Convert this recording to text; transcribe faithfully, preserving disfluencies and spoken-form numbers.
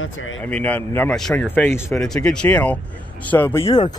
That's all right. I mean, I'm, I'm not showing your face, but it's a good channel. So, but you're a